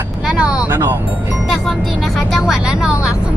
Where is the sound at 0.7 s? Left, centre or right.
Right.